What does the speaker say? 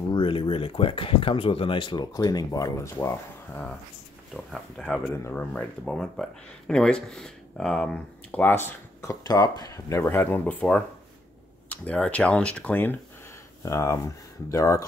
Really, really quick. It comes with a nice little cleaning bottle as well. Don't happen to have it in the room right at the moment, but anyways, glass cooktop. I've never had one before. They are a challenge to clean. There are